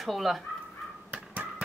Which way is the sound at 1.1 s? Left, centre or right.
Right.